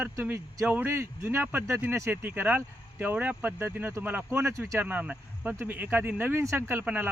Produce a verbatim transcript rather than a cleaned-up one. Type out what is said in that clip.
तर तुम्ही जेवढी जुन्या पद्धतीने शेती कराल तेवढ्या पद्धतीनं तुम्हाला कोणच विचारणार नाही. पण तुम्ही एखादी नवीन संकल्पना.